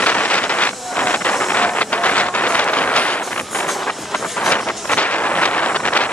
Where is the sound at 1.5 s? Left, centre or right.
Left.